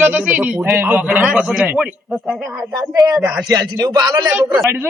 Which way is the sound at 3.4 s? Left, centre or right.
Right.